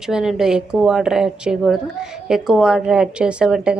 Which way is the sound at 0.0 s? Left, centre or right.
Centre.